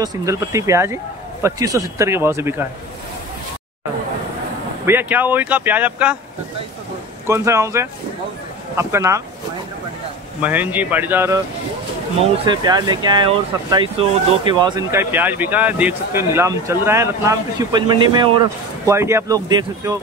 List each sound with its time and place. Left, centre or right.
0.0 s speech: centre
4.8 s speech: centre
7.2 s speech: centre
10.4 s speech: centre